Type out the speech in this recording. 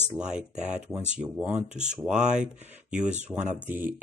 Like that. Once you want to swipe, use one of the